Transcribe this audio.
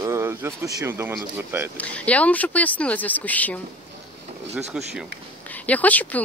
В зв'язку з чим до мене звертаєтесь? Я вам вже пояснила, в зв'язку з чим. В зв'язку з чим? Я хочу.